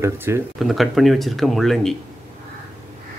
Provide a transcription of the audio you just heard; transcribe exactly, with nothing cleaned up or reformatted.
இப்போ இந்த கட் பண்ணி வச்சுருக்க முள்ளங்கி.